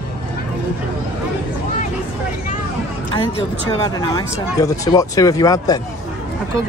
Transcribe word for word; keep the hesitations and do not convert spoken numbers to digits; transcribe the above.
I think the other two have had a nicer. The other two, what two have you had then? I could.